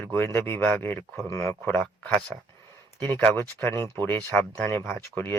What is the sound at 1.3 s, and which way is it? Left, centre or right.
Speech, left.